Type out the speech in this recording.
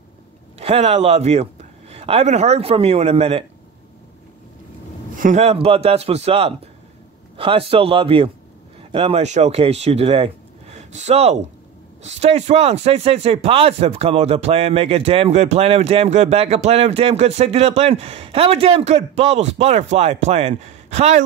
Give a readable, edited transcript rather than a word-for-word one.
And I love you. I haven't heard from you in a minute. But that's what's up. I still love you. And I'm going to showcase you today. So, stay strong, stay safe, stay positive. Come up with a plan, make a damn good plan, have a damn good backup plan, have a damn good safety net plan, have a damn good bubbles butterfly plan. I